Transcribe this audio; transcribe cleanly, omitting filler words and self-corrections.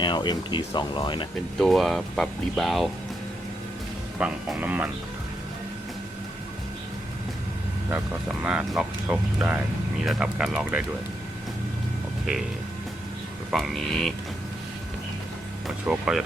LMT 200 นะ เป็นตัวปรับ rebound ฝั่งของน้ำมัน แล้วก็สามารถล็อกโช้คได้ มีระดับการล็อกได้ด้วย โอเค ฝั่งนี้ โช้คก็จะ